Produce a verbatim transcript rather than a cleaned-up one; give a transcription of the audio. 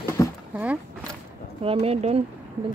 Ha? Marami doon. Doon.